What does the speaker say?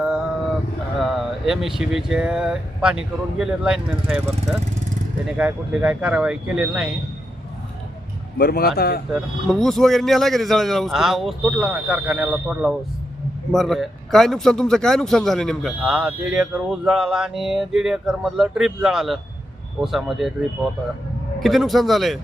MSCBचे पाणी करून गेले लाईनमॅन साहेब, फक्त त्याने काय कुठली काय कारवाई केलेली नाही. बरं, मग आता आणखी तर मग ऊस वगैरे नेला का ते जळालेला ऊस? हा, ऊस तुटला ना, कारखान्याला तोडला ऊस. बरं बरं काय नुकसान तुमचं, काय नुकसान झालं नेमकं? हा, 1.5 एकर ऊस जळाला आणि 1.5 एकर मधलं ड्रीप जळालं, ऊसामध्ये ड्रीप होता. किती नुकसान झालंय?